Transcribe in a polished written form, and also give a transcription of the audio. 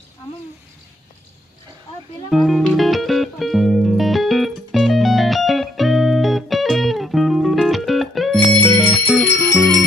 આમાં આ પેલા.